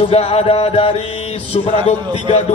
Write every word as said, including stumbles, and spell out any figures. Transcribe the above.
Juga ada dari Sumberagung tiga dua.